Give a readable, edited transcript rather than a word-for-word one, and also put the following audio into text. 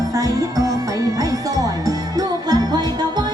ใส่ต่อไปไผซอย ลูกหลานคอยกะไว้